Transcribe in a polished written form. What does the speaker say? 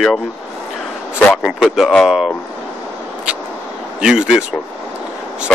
Of them, so I can put the use this one. So.